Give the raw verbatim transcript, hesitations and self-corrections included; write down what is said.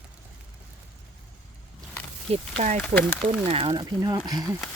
เห็ดปลายฝนต้นหนาวนะพี่น้อง